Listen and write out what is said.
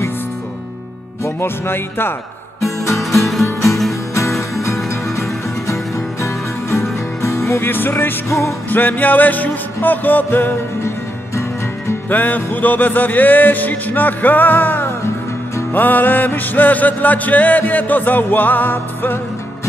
Bo można i tak. Mówisz, Ryśku, że miałeś już ochotę tę chudobę zawiesić na hak, ale myślę, że dla ciebie to za łatwe.